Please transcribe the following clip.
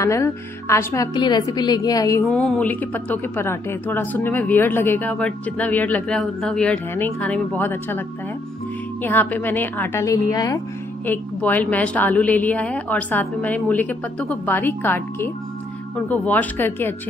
Channel. आज मैं आपके लिए रेसिपी लेके आई हूँ मूली के पत्तों के पराठे। थोड़ा सुनने में वियर्ड लगेगा, बट जितना वियर्ड लग रहा है उतना वियर्ड है नहीं, खाने में बहुत अच्छा लगता है। यहाँ पे मैंने आटा ले लिया है, एक बॉइल्ड मैश्ड आलू ले लिया है और साथ में मैंने मूली के पत्तों को बारीक काट के उनको वॉश करके अच्छे।